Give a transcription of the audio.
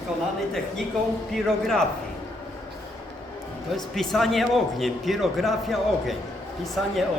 Wykonany techniką pirografii. To jest pisanie ogniem, pirografia ogień, pisanie ogniem.